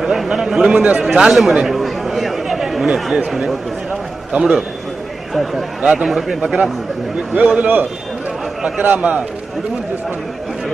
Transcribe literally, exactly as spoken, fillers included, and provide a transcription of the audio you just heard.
గుడి ముందు చాలే ముని, ముని ప్లీజ్ ముని. తమ్ముడు రా తమ్ముడు, పక్కరా, వదులు పక్కరా అమ్మా, గుడి ముందు తీసుకోండి.